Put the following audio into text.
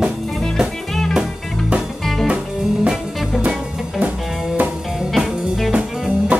(no speech)